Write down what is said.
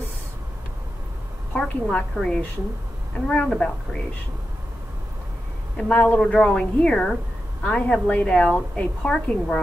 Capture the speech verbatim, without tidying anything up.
Parking lot creation, and roundabout creation. In my little drawing here, I have laid out a parking row.